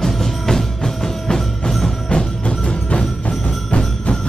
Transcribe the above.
(no speech)